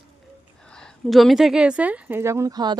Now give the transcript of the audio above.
জমি থেকে এসে এই যখন খাওয়া।